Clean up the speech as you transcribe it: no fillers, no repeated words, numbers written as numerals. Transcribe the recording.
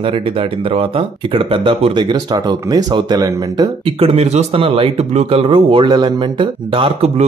సంగారెడ్డి దాటిన తర్వాత ఇక్కడ పెద్దాపూర్ దగ్గర స్టార్ట్ అవుతుంది సౌత్ అలైన్మెంట్. ఇక్కడ మీరు చూస్తున్న light blue colour old alignment, dark blue